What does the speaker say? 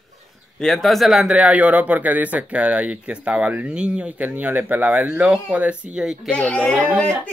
Y entonces la Andrea lloró porque dice que ahí que estaba el niño y que el niño le pelaba el ojo, decía, y que yo lo vi.